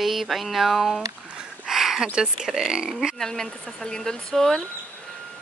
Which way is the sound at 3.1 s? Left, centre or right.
Centre.